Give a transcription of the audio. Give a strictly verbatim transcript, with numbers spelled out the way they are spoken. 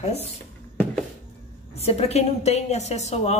Isso é para quem não tem acesso ao